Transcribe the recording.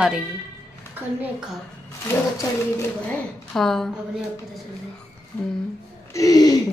आ रही है। करने खाओ, देखो चल रही, देखो है। हाँ। अपने आप पता चल रहा है।